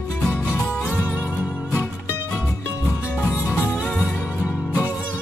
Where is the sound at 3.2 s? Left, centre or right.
Left.